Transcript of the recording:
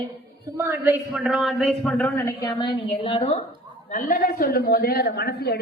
சும்மா அட்வைஸ் பண்றோம் அட்வைஸ் பண்றோம்னு நினைக்காம நீங்க எல்லாரும் நல்லதை சொல்லும் போது அதை மனசுல.